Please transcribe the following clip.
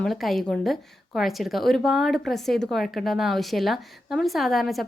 നമ്മൾ കൈ കൊണ്ട് കുഴച്ചെടുക്കുക. ഒരുപാട് പ്രസ് ചെയ്ത് കുഴക്കേണ്ടെന്ന് ആവശ്യമില്ല. നമ്മൾ സാധാരണ.